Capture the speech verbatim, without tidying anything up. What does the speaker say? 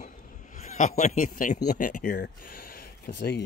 How anything went here, because they.